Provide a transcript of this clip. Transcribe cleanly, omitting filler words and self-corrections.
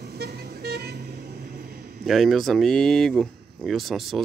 E aí, meus amigos, Wilson Souza.